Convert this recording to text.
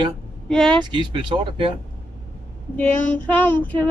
Ja. Skal I spille sorte per? Det er en form til.